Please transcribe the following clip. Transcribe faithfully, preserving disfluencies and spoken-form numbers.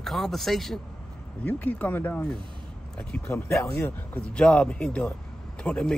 Conversation? You keep coming down here. I keep coming down here because the job ain't done. Don't that make